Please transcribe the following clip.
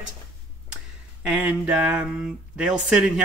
And they'll sit in here.